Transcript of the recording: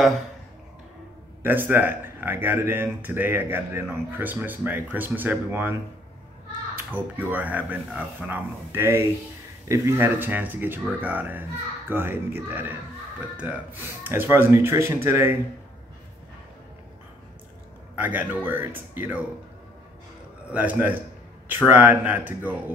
That's that. I got it in today. I got it in on Christmas. Merry Christmas, everyone. Hope you are having a phenomenal day. If you had a chance to get your workout in, go ahead and get that in. But as far as the nutrition today, I got no words. You know, last night, try not to go